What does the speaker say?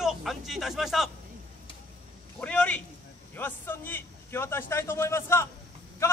を安置いたしました。これより岩瀬村に引き渡したいと思いますが、いかが。